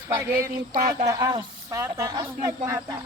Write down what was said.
Spaghetti pataas, pataas ng pataas.